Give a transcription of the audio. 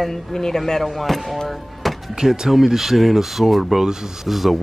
And we need a metal one or... You can't tell me this shit ain't a sword, bro. This is a